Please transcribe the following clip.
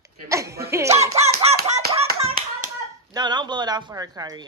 No, don't blow it out for her, Kyrie.